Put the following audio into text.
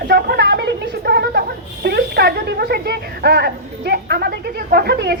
যখন আওয়ামী লীগ নিষিদ্ধ হলো তখন 30 কার্য দিবসের যে আমাদেরকে যে কথা দিয়েছে।